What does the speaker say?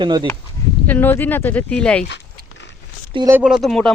নদী। এটা নদী না তো, এটা তিলাই। তিলাই বলো তো মোটা।